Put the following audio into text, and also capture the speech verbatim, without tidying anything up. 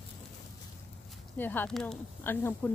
เนี่ยค่ะพี่น้อง อันทำคุณ